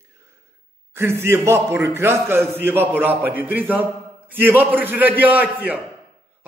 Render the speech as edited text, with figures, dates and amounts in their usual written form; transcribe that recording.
Când se evaporă creasca, se evaporă apa din drinsa, se evaporă și radiația.